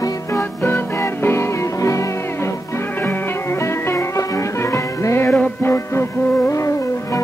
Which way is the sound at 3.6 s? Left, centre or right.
Left.